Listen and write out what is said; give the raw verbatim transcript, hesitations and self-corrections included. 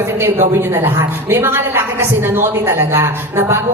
Kayo, gawin nyo na lahat. May mga lalaki kasi na naughty talaga, na bago